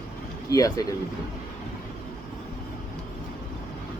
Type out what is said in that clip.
কি আছে এটার ভিতরে।